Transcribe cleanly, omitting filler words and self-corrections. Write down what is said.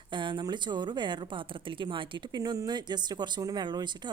നമ്മൾ ചോറ് വേറൊരു പാത്രത്തിലേക്ക് മാറ്റിയിട്ട് പിന്നെ ഒന്ന് ജസ്റ്റ് കുറച്ചും കൂടി വെള്ളം ഒഴിച്ചിട്ട്.